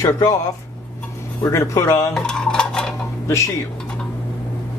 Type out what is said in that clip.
Took off, we're going to put on the shield.